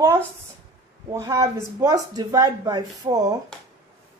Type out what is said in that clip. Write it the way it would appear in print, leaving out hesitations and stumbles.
Bust we have is bust divided by 4.